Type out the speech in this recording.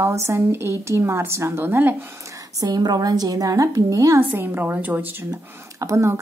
2018 മാർച്ചിലാണെന്ന് തോന്നുന്നു അല്ലേ? Same problem ചെയ്താണ്, പിന്നെ ആ സെയിം പ്രോബ്ലം ചോദിച്ചിട്ടുണ്ട്. അപ്പം.